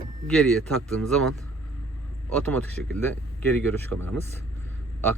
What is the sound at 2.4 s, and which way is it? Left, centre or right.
Speech, centre.